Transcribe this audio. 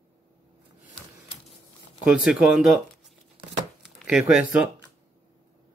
Col secondo, che è questo.